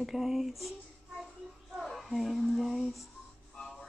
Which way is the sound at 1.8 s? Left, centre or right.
Centre.